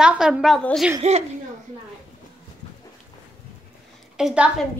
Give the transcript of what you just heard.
Dolphin Brothers. No, it's not. It's Dolphin.